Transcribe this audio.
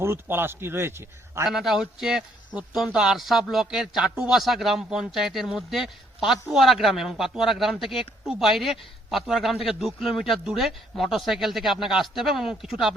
হলুদ পলাশটি রয়েছে। আনাটা হচ্ছে প্রত্যন্ত আরসা ব্লকের চাটুবাসা গ্রাম পঞ্চায়েতের মধ্যে পাতুয়ারা গ্রামে, এবং পাতুয়ারা গ্রাম থেকে একটু বাইরে, পাতুয়ারা গ্রাম থেকে 2 কিলোমিটার দূরে মোটরসাইকেল থেকে আপনাকে আসতে হবে এবং কিছুটা।